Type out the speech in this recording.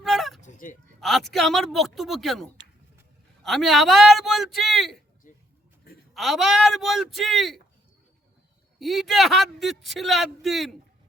আপনারা? আজকে আমার বক্তব্য কেন? আমি আবার বলছি, আবার বলছি, ইটে হাত দিচ্ছিল একদিন।